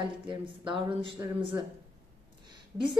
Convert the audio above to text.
Özelliklerimizi, davranışlarımızı bize